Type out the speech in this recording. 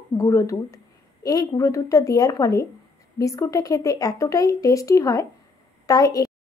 গুঁড়ো দুধ। এই গুঁড়ো দুধটা দেওয়ার ফলে বিস্কুটটা খেতে এতটাই টেস্টি হয়, তাই।